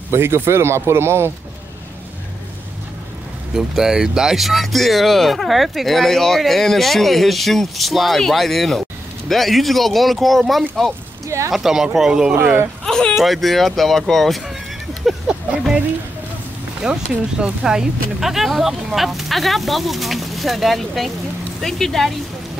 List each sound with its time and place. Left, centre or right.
0.1 s speech: right
3.5 s speech: centre
11.2 s speech: right
11.5 s speech: centre
12.4 s speech: right
12.8 s a sound: centre
13.2 s speech: centre
15.0 s a sound: centre
16.8 s speech: centre